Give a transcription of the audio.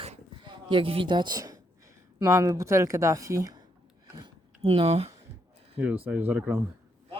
Jak widać, mamy butelkę Dafi. No. Ile dostajesz za reklamę?